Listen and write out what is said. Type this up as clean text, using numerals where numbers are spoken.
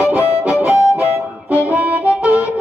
(no speech)